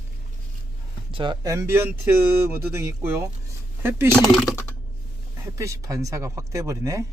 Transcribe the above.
자, ambient 무드등 있고요. 햇빛이 반사가 확 돼버리네.